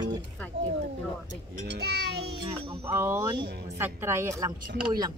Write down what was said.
សាច់ទៀតទៅតិចបងប្អូនសាច់ត្រីឡើងឈ្ងុយឡើង។